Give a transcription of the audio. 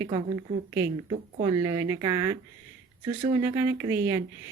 ของคุณครูเก่งทุกคนเลยนะคะ สู้ๆนะคะนักเรียน